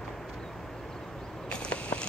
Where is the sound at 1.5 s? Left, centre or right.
Left.